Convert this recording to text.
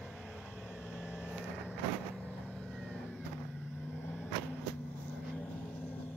(no speech)